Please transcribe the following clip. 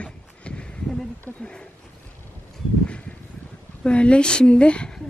Böyle şimdi.